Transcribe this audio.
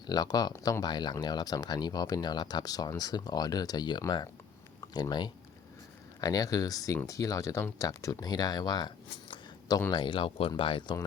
เราก็ต้อง buy หลังแนวรับสำคัญนี้เพราะเป็นแนวรับทับซ้อนซึ่งออเดอร์จะเยอะมาก เห็นไหม อันนี้คือสิ่งที่เราจะต้องจับจุดให้ได้ว่า ตรงไหนเราควร buy ตรง